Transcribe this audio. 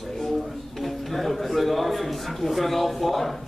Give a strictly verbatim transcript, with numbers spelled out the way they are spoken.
Com, com o playoff, o Final Four.